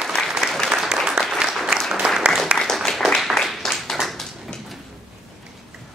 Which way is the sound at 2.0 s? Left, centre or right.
Right.